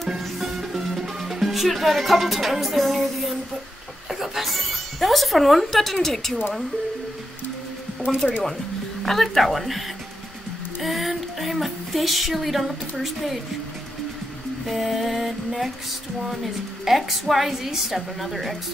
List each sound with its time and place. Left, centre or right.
0.4 s music: centre
4.1 s speech: centre
8.2 s a woman's voice: centre
14.7 s a woman's voice: centre
16.8 s a woman's voice: centre